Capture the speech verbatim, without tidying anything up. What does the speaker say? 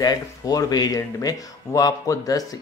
four variant में वो आपको दस।